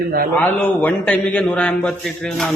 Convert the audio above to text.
ಹಾಲು ಒನ್ ಟೈಮಿಗೆ 180 ಲೀಟ್ರ್.